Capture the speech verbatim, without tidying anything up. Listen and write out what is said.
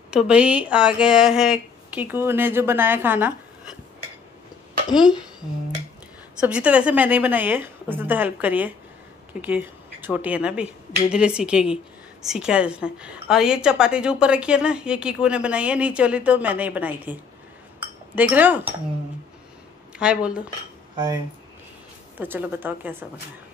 तो भाई आ गया है कीकू ने जो बनाया खाना। हम्म सब्जी तो वैसे मैंने ही बनाई है, उसने तो हेल्प करी है क्योंकि छोटी है ना अभी, धीरे धीरे सीखेगी, सीखा है उसने। और ये चपाती जो ऊपर रखी है ना, ये कीकू ने बनाई है, नीचे वाली तो मैंने ही बनाई थी। देख रहे हो? हाय बोल दो। हाय। तो चलो बताओ कैसा बना है।